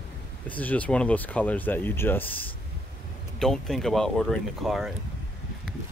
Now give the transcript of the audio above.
This is just one of those colors that you just don't think about ordering the car in.